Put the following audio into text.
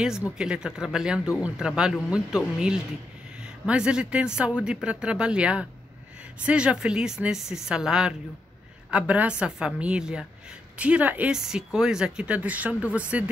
Mesmo que ele está trabalhando um trabalho muito humilde, mas ele tem saúde para trabalhar. Seja feliz nesse salário, abraça a família, tira essa coisa que está deixando você.